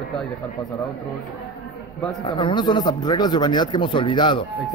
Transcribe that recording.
Y dejar pasar a otros. Básicamente, Algunas son las reglas de urbanidad que hemos olvidado.